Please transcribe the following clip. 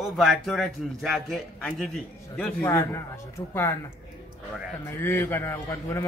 Obva atora chinhu chake, handiti ndozviripo? Zvatokwana. Kana iwewe kana ukandiona.